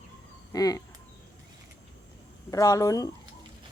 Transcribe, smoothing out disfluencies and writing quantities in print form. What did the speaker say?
นี่ รอลุ้น